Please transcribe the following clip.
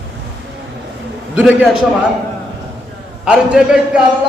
দুটো কি এক সমান? আর যে ব্যক্তি আল্লাহ।